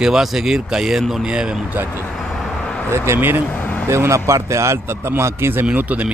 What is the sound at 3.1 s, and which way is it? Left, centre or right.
Speech, right.